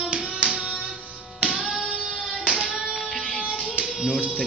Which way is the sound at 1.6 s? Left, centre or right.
Centre.